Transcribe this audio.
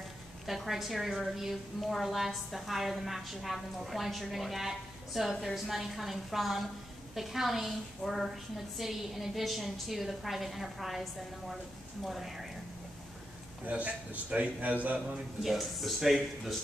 The criteria review, more or less, the higher the match you have, the more points you're gonna get. So if there's money coming from the county or the city in addition to the private enterprise, then the more the merrier. Yes, the state has that money? Is that- Yes. The state.